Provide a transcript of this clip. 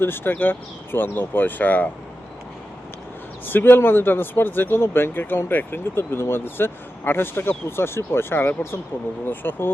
30 টাকা 54 পয়সা। CBL money transfer যে কোনো ব্যাংক অ্যাকাউন্টে 1 রিঙ্গিতের বিনিময়ে দিচ্ছে 28 টাকা 85 পয়সা, 2.5% প্রণোদনা সহ।